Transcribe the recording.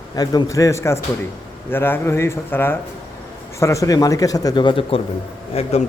একদম ফ্রেশ কাজ করি। যারা আগ্রহী তারা সরাসরি মালিকের সাথে যোগাযোগ করবেন। একদম।